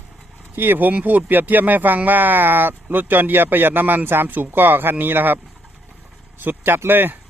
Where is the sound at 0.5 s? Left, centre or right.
Right.